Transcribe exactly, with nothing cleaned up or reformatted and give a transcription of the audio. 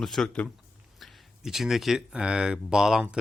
Söktüm. İçindeki e, bağlantı.